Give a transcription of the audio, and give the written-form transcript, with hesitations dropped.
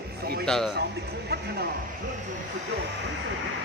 อินเตอร์